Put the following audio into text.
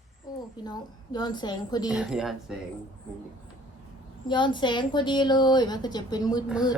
โอ้พี่น้องย้อนแสงพอดี ย้อนแสง ย้อนแสงพอดีเลย มันก็จะเป็นมืดมืด